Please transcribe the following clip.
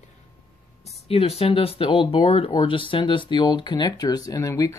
Either send us the old board or just send us the old connectors, and then we